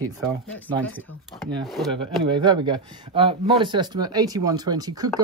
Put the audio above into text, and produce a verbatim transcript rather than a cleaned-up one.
Hole. No, it's the first hole. Yeah, whatever. Anyway, there we go. Uh, modest estimate, eighty-one twenty. Could go.